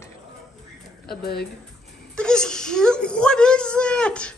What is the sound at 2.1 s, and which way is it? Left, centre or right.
Whimper, centre.